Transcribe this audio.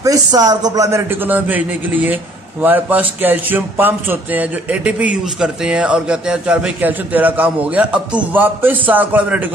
वापस sarcoplasmic reticulum में भेजने के लिए हमारे पास कैल्शियम पंप्स होते हैं जो एटीपी यूज करते हैं और कहते हैं चल भाई कैल्शियम तेरा काम हो गया, अब तू वापस सार्कोप्लाज्मिक रेटिकुलम।